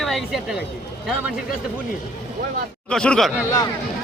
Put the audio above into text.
শুরু কর।